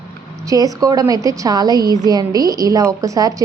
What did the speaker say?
చేసుకోవడం అయితే చాలా ఈజీ అండి. ఇలా ఒక్కసారి.